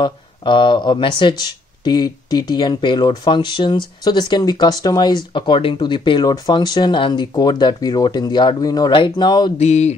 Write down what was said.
a message TTN payload functions. So this can be customized according to the payload function and the code that we wrote in the Arduino. Right now the